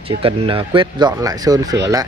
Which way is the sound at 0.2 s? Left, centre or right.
Centre.